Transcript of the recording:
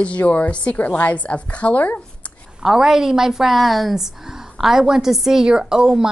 Your Secret Lives of Color. Alrighty, my friends, I want to see your oh my.